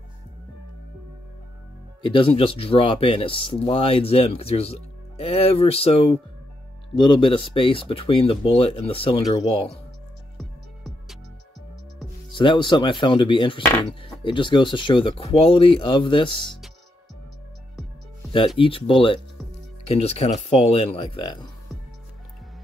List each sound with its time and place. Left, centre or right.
2.0 s speech: centre
10.3 s music: centre
12.3 s speech: centre
18.6 s speech: centre